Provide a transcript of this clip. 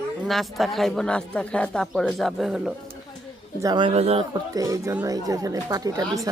নাস্তা খাইবো, নাস্তা খায় তারপরে যাবে হলো জামাই বাজার করতে। এই জন্য এই যে এখানে পাটিটা বিছানো।